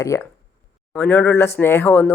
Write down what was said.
മോനോടുള്ള സ്നേഹം ഒന്ന്.